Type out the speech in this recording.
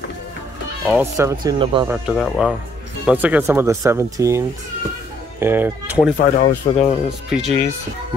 All 17 and above after that, wow. Let's look at some of the 17s. Yeah, $25 for those PGs.